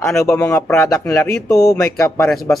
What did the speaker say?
Ano ba mga product nila rito? May kapares ba?